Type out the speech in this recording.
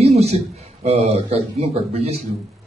Минусик, ну, как бы, если.